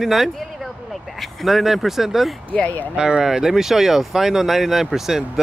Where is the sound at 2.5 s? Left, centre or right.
Left.